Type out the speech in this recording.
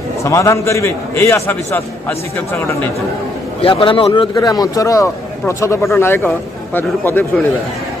ସମାଧାନ କରିବେ, ଏହି ଆଶା ବିଶ୍ୱାସ ଆଜି ଶିକ୍ଷକ ସଂଗଠନ ନେଇଛନ୍ତି। ୟା ପରେ ଆମେ ଅନୁରୋଧ କରିବା ମଞ୍ଚର ପ୍ରଚ୍ଛଦପଟ ନାୟକ ପାଖରୁ ପଦେ ଶୁଣିବା।